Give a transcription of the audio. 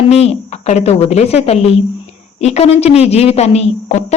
అక్కడితో వదిలేసే తల్లి. ఇక నుంచి నీ జీవితాన్ని కొత్త.